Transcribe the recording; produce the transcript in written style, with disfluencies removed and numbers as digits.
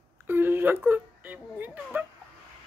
Hoje eu já acordei muito mal.